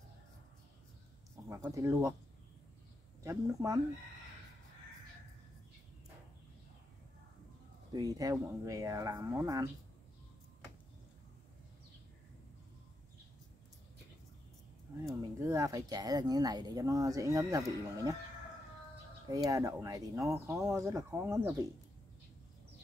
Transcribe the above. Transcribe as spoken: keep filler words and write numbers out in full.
Hoặc là có thể luộc chấm nước mắm, tùy theo mọi người làm món ăn. Đấy, mình cứ phải chẻ ra như thế này để cho nó dễ ngấm gia vị mọi người nhé. Cái đậu này thì nó khó, rất là khó ngấm gia vị.